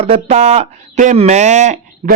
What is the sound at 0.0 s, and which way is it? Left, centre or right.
Speech, right.